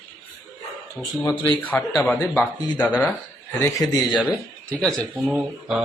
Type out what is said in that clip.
তো শুধুমাত্র এই খাটটা বাদে বাকি দাদারা রেখে দিয়ে যাবে, ঠিক আছে। কোনো